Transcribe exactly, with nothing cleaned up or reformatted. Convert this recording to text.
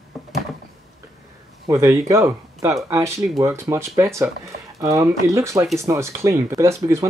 Well, there you go. That actually worked much better. Um, it looks like it's not as clean, but that's because when